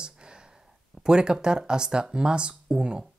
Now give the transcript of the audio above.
Puede captar hasta más 1.